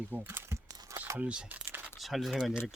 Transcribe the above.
이고 살색은 이렇게.